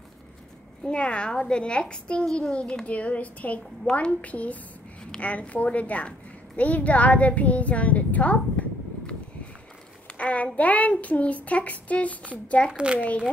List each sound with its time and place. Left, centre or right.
0.8 s a child's voice: centre
2.5 s child singing: centre
5.2 s a woman's voice: left
10.1 s child singing: left
12.7 s speech: centre